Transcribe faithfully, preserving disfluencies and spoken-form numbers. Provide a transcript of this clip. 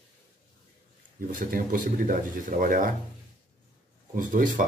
E você tem a possibilidade de trabalhar com os dois faros.